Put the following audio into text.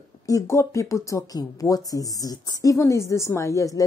He got people talking. What is it? Even is this man, yes,